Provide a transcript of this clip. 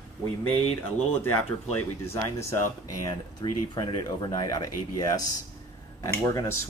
We made a little adapter plate. We designed this up and 3D printed it overnight out of ABS. And we're gonna